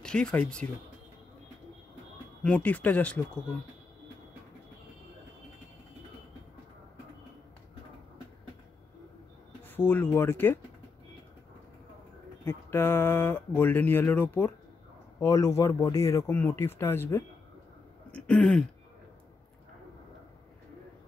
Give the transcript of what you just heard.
350। মোটিভটা just লক্ষ্য করুন। ফুল ওয়ার্কে একটা গোল্ডেন ইয়েলোর ওপর all over body এরকম মোটিভটা আসবে।